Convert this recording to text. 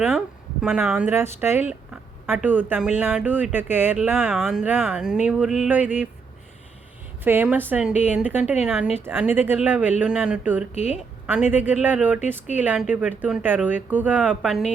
మన ఆంధ్ర స్టైల్, అటు తమిళనాడు, ఇటు కేరళ, ఆంధ్ర అన్ని ఊర్లలో ఇది ఫేమస్ అండి. ఎందుకంటే నేను అన్ని దగ్గరలో వెళ్ళున్నాను టూర్కి. అన్ని దగ్గరలో రోటీస్కి ఇలాంటివి పెడుతూ ఉంటారు. ఎక్కువగా పన్నీర్.